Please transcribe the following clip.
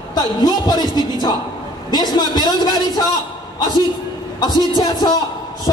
त यो परिस्थिति छ, देशमा बेरोजगारी छ, अशिक्षा छ।